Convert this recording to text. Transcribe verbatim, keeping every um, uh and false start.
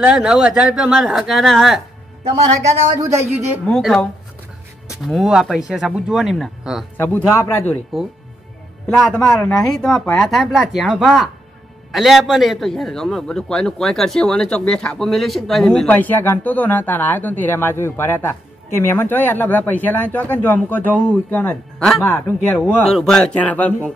નવ હજાર રૂપિયા મારા હકાના હે. તમારા હકાના શું થઈ ગયું છે? હું કહું, હું આ પૈસા સબૂત જુઓ ને એમના સબૂત હા આપણા જોડે. પેલા તમારે નહીં, તમારા પયા થાય પેલા ચેણો ભા. અલ્યા પણ એ તો યાર ગમે બધું કોઈનું કોઈ કરશે, મને ચોક બે થાપો મેલ્યો છે ને તો હું પૈસા ગણતો તો ને તાર આવ્યો તો ને તેરે મારા જોડે ઉભા રહ્યા હતા કે મહેમાન ચોય આટલા બધા પૈસા લાવે ચોક ને જો અમુક જવું કણ જ માં આટું ઘેર હોવ. ઉભા ચેણા પર.